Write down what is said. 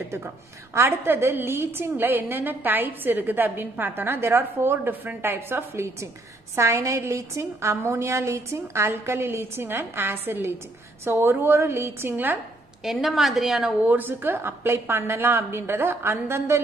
எடுத்துக்கிறோம். அடுத்தது லீச்சிங்ல என்னென்ன டைப்ஸ் இருக்குது அப்படின்னு பார்த்தோம்னா, there are four different types of leaching: cyanide leaching, ammonia leaching, alkali leaching and acid leaching. So ஒரு ஒரு லீச்சிங்ல என்ன மாதிரியான ஓர்ஸுக்கு அப்ளை பண்ணலாம் அப்படின்றத அந்தந்த